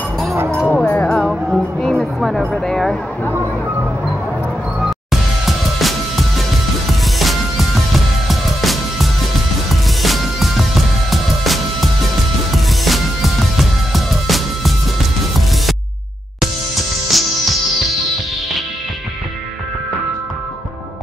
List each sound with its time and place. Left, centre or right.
0.7 s music: left
1.0 s music: centre
2.1 s a sound: centre
4.7 s music: centre
17.1 s music: centre